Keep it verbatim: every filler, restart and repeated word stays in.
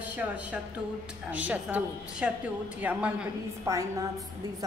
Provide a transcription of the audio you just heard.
Shatoot. And Shatoot. Shatoot, yeah, mulberries, pine nuts. These